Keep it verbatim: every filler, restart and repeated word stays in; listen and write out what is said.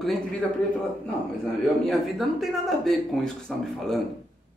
O cliente vira para ele e fala, não, mas a minha vida não tem nada a ver com isso que você está me falando.